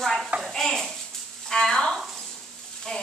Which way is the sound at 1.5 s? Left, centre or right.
Centre.